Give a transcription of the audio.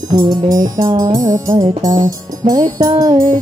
होने का पता बता।